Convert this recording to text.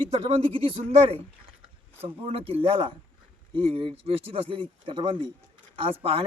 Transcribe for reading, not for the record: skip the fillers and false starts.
ही तटबंदी किती सुंदर आहे. संपूर्ण किल्ल्याला ही वेष्टीत असलेली तटबंदी आज पाहण्या.